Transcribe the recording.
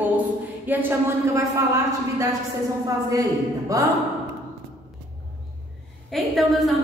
E a tia Mônica vai falar a atividade que vocês vão fazer aí, tá bom? Então, meus amores,